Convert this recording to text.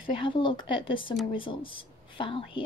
If we have a look at the summary results file here.